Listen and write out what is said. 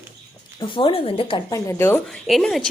ஃபோனை வந்து கட் பண்ணதும் என்ன ஆச்சு?